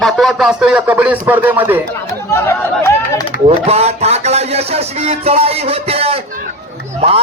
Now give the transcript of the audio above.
महत्वाचा असतो या कबड्डी स्पर्धेमध्ये. उभा ठाकला, यशस्वी चढाई होते.